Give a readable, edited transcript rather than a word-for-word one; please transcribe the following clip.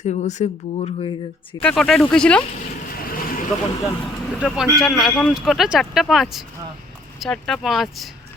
বসে বোর হয়ে যাচ্ছি। কটায় ঢুকেছিলাম? 2:55। 2:55। এখন কটা? 4টা 5। 4টা 5।